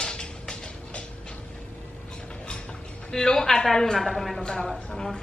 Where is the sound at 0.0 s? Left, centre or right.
Left.